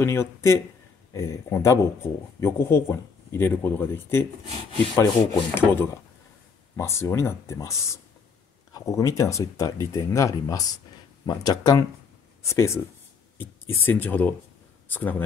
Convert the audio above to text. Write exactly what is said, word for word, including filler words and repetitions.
によって、えー、このダボをこう横方向に入れることができて、引っ張り方向に強度が増すようになってます。箱組みっていうのはそういった利点があります。まあ、若干スペースいっセンチほど少なくな